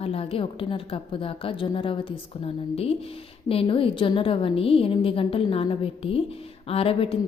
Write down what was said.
అలాగే 1.5 కప్పు దాకా జొన్న రవ్వ తీసుకున్నానండి. నేను ఈ జొన్న రవ్వని 8 గంటలు నానబెట్టి ఆరబెట్టిన.